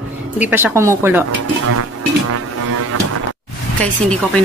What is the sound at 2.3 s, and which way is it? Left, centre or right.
Music, right.